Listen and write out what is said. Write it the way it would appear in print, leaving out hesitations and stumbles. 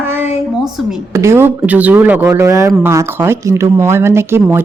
মৌচুমী। যদিও জুজুৰ লগৰ ল'ৰাৰ মাক হয়, কিন্তু মই মানে কি মই।